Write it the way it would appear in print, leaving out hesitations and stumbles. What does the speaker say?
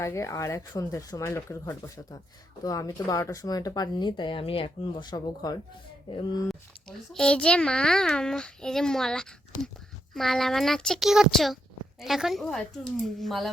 আগে আর এক সন্ধ্যের সময় লোকের ঘট বসাতে হয়। তো আমি তো 12টার সময় এটা পারিনি, তাই আমি এখন বসাবো ঘর। এই যে মা, এই যে মালা বানাচ্ছে, কি করছো এখন? ও একটু মালা।